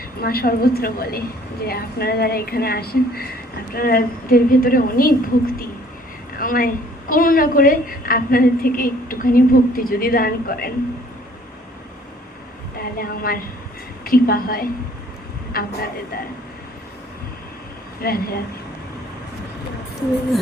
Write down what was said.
মা সর্বত্র বলে যে আপনারা যারা এখানে আসেন, আপনাদের ভেতরে অনেক ভক্তি, আমায় করুণা করে আপনাদের থেকে একটুখানি ভক্তি যদি দান করেন তাহলে আমার কৃপা হয় আপনাদের দ্বারা। রাধে রাধে।